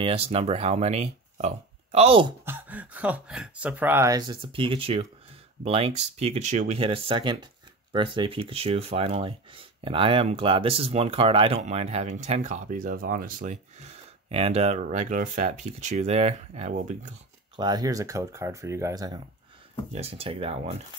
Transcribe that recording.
Yes, number how many? Oh. Oh! Oh, surprise, it's a Pikachu. Blanks Pikachu. We hit a second birthday Pikachu finally. And I am glad. This is one card I don't mind having 10 copies of, honestly. And a regular fat Pikachu there. I will be glad. Here's a code card for you guys. I don't. You guys can take that one.